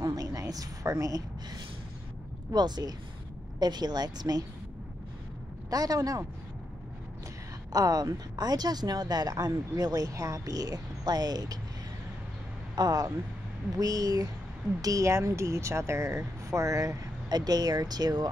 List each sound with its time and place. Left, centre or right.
0.0 s a sound: right
2.5 s speech: right
5.7 s a man's voice: right
7.7 s speech: right
12.7 s a man's voice: right